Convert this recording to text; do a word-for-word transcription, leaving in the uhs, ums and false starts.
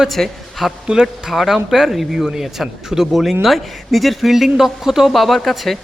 হয়েছে হাত তুলে third umpire review নিয়েছেন। শুধু বোলিং নয়, নিজের ফিল্ডিং দক্ষতাও বাবার কাছে।